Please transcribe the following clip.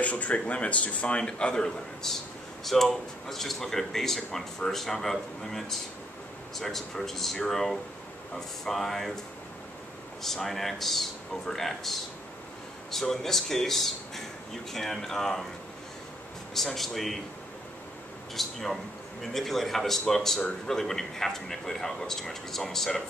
Special trig limits to find other limits. So let's just look at a basic one first. How about the limit as x approaches 0 of 5 sine x over x? So in this case, you can essentially just manipulate how this looks, or you really wouldn't even have to manipulate how it looks too much because it's almost set up.